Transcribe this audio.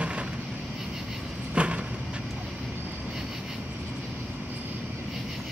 (no speech)